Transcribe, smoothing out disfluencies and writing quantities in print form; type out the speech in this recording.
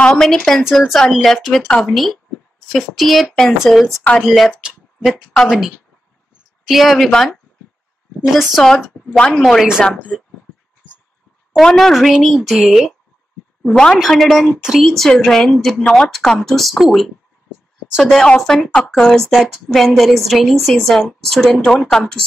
How many pencils are left with Avni? 58 pencils are left with Avni. Clear, everyone? Let us solve one more example. On a rainy day, 103 children did not come to school. So there often occurs that when there is rainy season, students don't come to